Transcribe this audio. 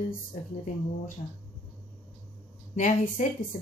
Of living water. Now he said this.